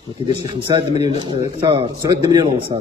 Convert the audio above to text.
كيدير شي 5 مليون، أكثر، 9 مليون ونص.